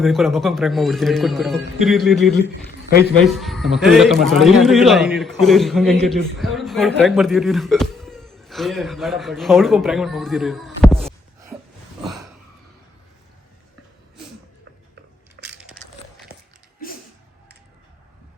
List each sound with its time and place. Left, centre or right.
0.0 s a man's voice: centre
2.6 s a man's voice: left
3.2 s a man's voice: centre
12.0 s gasp: centre
15.4 s crushing: right